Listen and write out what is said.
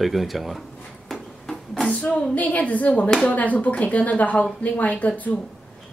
他有跟你讲吗？只是那天只是我们交代说不可以跟那个另外一个住。